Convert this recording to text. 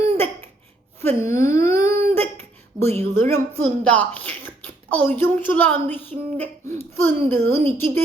Fındık, fındık. Bayılırım fındığa. Ağzım sulandı şimdi. Fındığın içi de.